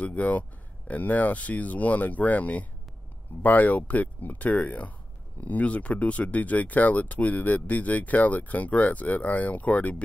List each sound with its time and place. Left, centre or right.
0.0 s speech: left